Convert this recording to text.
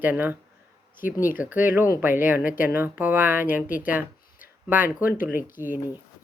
จ้ะเนาะ คลิปนี้ก็เคยลงไปแล้วนะจ๊ะเนาะเพราะว่าหยังติจ้ะ บ้านคนตุรกีนี่